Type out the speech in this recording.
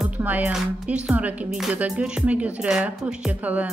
Unutmayın. Bir sonraki videoda görüşmek üzere. Hoşça kalın.